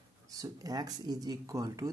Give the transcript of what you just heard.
So x is equal to